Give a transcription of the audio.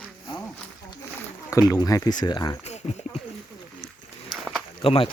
คุณลุงให้พี่เสืออ่าน ก็หมาย